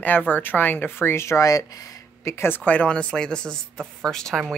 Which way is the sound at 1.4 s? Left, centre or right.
Left.